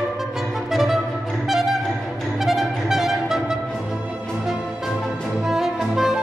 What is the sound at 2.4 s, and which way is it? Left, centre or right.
Music, centre.